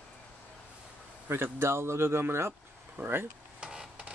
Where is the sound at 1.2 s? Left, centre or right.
Right.